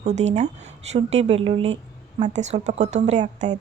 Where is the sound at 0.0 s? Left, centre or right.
Right.